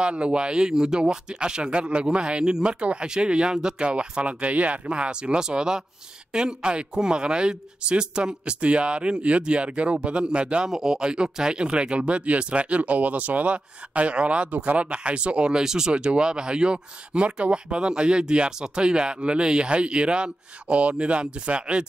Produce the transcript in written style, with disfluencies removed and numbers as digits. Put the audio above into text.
La waayey muddo wakhti ashanqar laguma haynin. Marka waxay sheegayaan dadka wax falanqeeya arrimahaasi la socda in ay ku maqnayd system isdiyaarin iyo diyaargarow badan, maadaama oo ay og tahay in reer galbeed iyo Israa'iil oo wada socda ay colaadu kala dhaxayso oo la isu soo jawaabahayo. Marka wax badan ayay diyaarsatay baa la leeyahay Iiraan oo nidaam difaaceed.